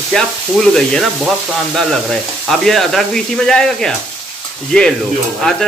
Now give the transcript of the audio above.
क्या फूल गई है ना, बहुत शानदार लग रहा है। अब ये अदरक भी इसी में जाएगा क्या? ये लो अदरक।